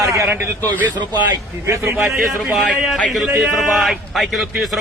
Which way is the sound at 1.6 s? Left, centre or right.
Right.